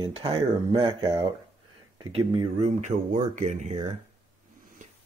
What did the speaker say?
Entire mech out to give me room to work in here.